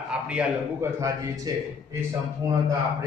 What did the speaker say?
આપણી આ લઘુકથા જે છે એ સંપૂર્ણતા આપણે.